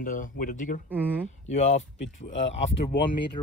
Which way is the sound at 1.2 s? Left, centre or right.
Centre.